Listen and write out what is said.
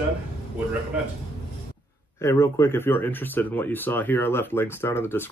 Would recommend. Hey, real quick, if you're interested in what you saw here, I left links down in the description.